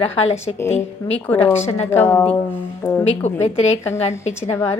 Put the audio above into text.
గ్రహాల శక్తి మీకు రక్షణగా ఉంది. మీకు వ్యతిరేకంగా అనిపించిన వారు.